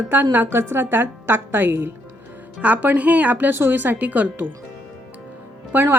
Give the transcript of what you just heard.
करताना कचरा त्यात टाकता येईल. आपण हे आपल्या सोयीसाठी करतो, पण.